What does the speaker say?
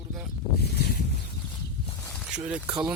Burada şöyle kalın.